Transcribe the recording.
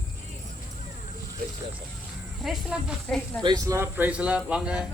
Praise Lord, praise Lord. வாங்க.